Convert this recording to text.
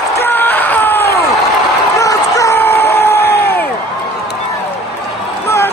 Let's go! Let's go!